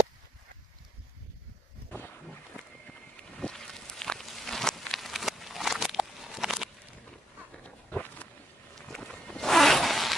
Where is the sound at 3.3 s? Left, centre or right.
Centre.